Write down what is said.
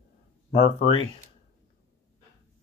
Mercury.